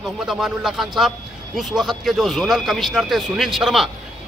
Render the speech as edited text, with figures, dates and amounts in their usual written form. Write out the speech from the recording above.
मोहम्मद अमानुल्लाह खान साहब, उस वक्त के जो जोनल कमिश्नर थे सुनील शर्मा,